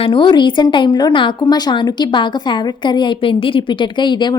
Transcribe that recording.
Recent టైంలో నాకు మా షానుకి బాగా ఫేవరెట్ కర్రీ అయిపోయింది. రిపీటెడ్గా ఇదే.